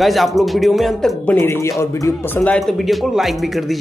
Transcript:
Guys आप लोग video में अंत तक बने रहिए और वीडियो पसंद आए तो वीडियो को लाइक भी कर दीजिए।